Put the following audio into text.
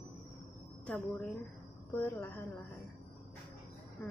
Taburin perlahan-lahan.